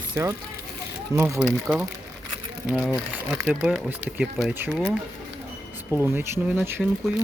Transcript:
Новинка в АТБ ось таке печиво з полуничною начинкою.